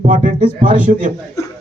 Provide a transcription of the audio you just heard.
Important is పారిశుద్ధ్యం.